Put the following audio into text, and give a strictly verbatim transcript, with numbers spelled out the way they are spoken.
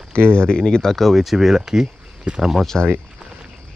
Oke, hari ini kita ke W J W lagi. Kita mau cari.